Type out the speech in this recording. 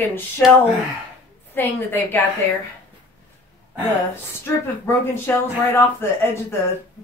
Shell thing that they've got there. The strip of broken shells right off the edge of the